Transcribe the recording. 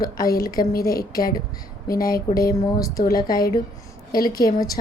ఆ ఎలుక మీద ఎక్కాడు. వినాయకుడేమో స్థూలకాయుడు, ఎలుకేమో.